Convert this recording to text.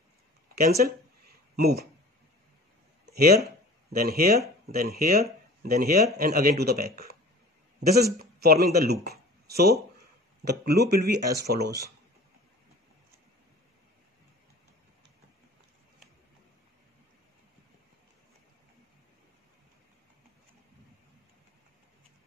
Cancel, move here, then here, then here, then here, and again to the back. This is forming the loop. So the loop will be as follows.